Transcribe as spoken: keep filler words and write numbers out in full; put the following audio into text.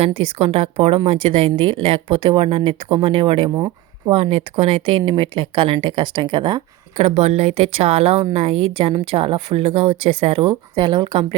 కానీ తీసుకొని రాకపోవడం మంచిదైంది, లేకపోతే వాడు నన్ను ఎత్తుకోమనేవాడేమో. వాడిని ఎత్తుకొని అయితే ఇన్ని మెట్లు ఎక్కాలంటే కష్టం కదా. ఇక్కడ బళ్ళు అయితే చాలా ఉన్నాయి, జనం చాలా ఫుల్గా వచ్చేసారు. సెలవులు కంప్లీట్.